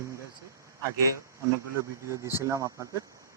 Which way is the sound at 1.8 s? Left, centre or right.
Right.